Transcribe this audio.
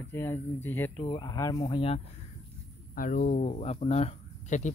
যিহেতু আহাৰমহীয়া আৰু আপোনাৰ খেতি।